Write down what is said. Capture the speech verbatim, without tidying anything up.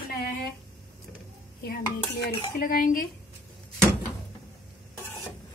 बनाया है, ये हम एक लेयर इसकी लगाएंगे।